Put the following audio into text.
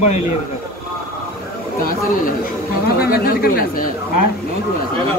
बनेलिए अभी तक। कहाँ से ले ले? हाँ? नमक वाला से।